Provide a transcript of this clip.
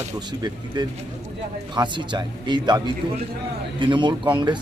দোষী ব্যক্তিদের ফাঁসি চাই, এই দাবিতে তৃণমূল কংগ্রেস।